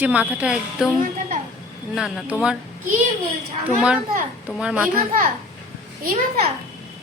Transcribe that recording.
যে মাথাটা একদম, না না, তোমার কি বলছো? তোমার মাথা, এই মাথা।